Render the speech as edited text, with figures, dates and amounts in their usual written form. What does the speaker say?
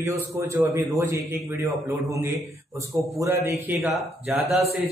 Videos को जो अभी रोज एक एक वीडियो अपलोड होंगे उसको पूरा देखिएगा, ज्यादा से।